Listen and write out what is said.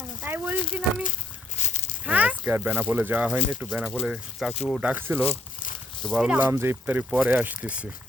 তাই বলছি আমি। আজকে আর বেনাপোলে যাওয়া হয়নি, একটু বেনাপোলে চাচু ডাকছিল, তো ভাবলাম যে ইফতারি পরে আসতেছি।